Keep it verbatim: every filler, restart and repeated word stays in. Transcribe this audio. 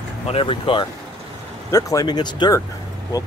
On every car. They're claiming it's dirt. Well,